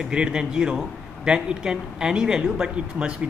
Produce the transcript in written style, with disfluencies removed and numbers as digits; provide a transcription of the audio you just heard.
Greater than 0, then it can any value, but it must be.